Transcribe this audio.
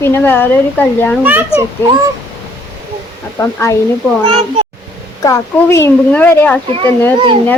പിന്നെ വേറെ ഒരു കല്യാണം ഉണ്ട് ഉച്ചക്ക്, അപ്പം അതിന് പോകണം. കാക്കു വീമ്പുങ്ങ വരെ ആക്കി തന്ന്. പിന്നെ